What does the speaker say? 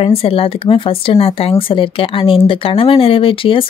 Friends எல்லாத்துக்குமே first நான் thanks சொல்லியிருக்கேன். அண்ட் இந்த கனவை நிறைவேற்றிய